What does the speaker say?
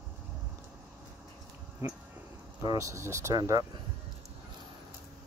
Boris has just turned up.